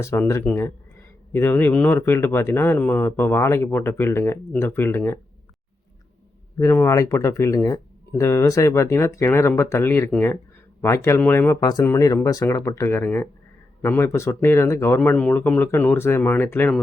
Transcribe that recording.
வந்திருக்குங்க. இது வந்து இன்னொரு ஃபீல்டு பார்த்தீங்கன்னா நம்ம இப்போ வாழைக்கு போட்ட ஃபீல்டுங்க. இந்த ஃபீல்டுங்க இது நம்ம வாழைக்கு போட்ட ஃபீல்டுங்க. இந்த விவசாயி பார்த்தீங்கன்னா கிணறு ரொம்ப தள்ளி இருக்குங்க. வாய்க்கால் மூலயமா பாசனம் பண்ணி ரொம்ப சங்கடப்பட்டிருக்காருங்க. நம்ம இப்போ சொட்டு நீர் வந்து கவர்மெண்ட் முழுக்க முழுக்க 100% மானியத்திலே நம்ம.